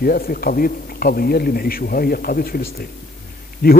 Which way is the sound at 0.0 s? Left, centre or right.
Left.